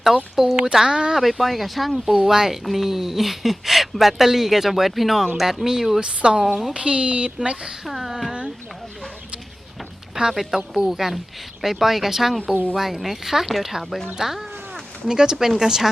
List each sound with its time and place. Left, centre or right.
0.3 s speech: centre
1.1 s speech: centre
2.0 s speech: centre
6.0 s speech: centre
7.9 s speech: centre
10.2 s speech: centre